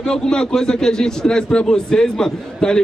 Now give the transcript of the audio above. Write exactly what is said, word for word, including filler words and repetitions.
Alguma coisa que a gente traz pra vocês, mano, tá ligado?